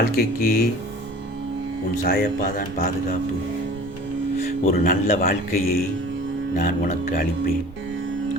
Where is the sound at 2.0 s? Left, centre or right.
Left.